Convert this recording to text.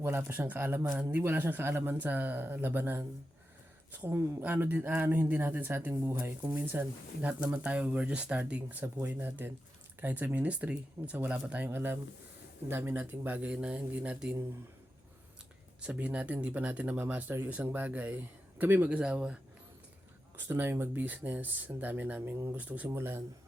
Wala pa siyang kaalaman, hindi wala siyang kaalaman sa labanan. So kung ano din, ano hindi natin sa ating buhay, kung minsan lahat naman tayo, we're just starting sa buhay natin. Kahit sa ministry, minsan wala pa tayong alam. Ang dami nating bagay na hindi natin, sabihin natin, hindi pa natin na ma-master yung isang bagay. Kami mag-asawa, gusto namin mag-business, ang dami namin gustong simulan.